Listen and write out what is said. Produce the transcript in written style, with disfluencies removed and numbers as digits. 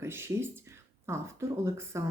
6, автор Олександр.